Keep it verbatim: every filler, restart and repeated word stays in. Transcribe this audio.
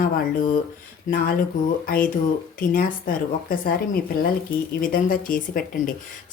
వాళ్ళు నాలుగు ఐదు తినేస్తారు. ఒక్కసారి మీ పిల్లలకి ఈ విధంగా చేసి పెట్టండి.